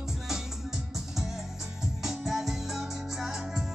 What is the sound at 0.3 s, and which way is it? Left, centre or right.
Music, centre.